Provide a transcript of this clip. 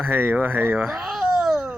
Eyvah eyvah.